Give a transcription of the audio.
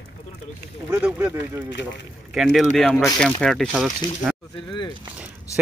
Candle দিয়ে আমরা camp ফায়ারটি সাজাচ্ছি। হ্যাঁ।